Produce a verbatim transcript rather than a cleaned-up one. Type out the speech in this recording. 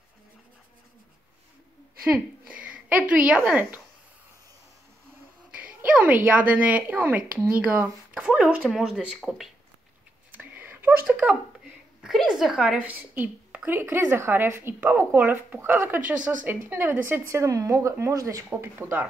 Хм. Ето и яденето. Имаме ядене, имаме книга. Какво ли още може да си купи? Още така, Крис Захарев и, Крис Захарев и Павел Колев показаха, че с едно деветдесет и седем мога, може да си купи подарък.